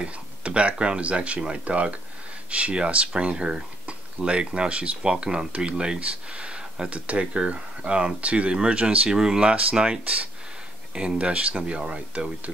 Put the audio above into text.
The background is actually my dog. She sprained her leg. Now she's walking on three legs. I had to take her to the emergency room last night, and she's gonna be all right though. We took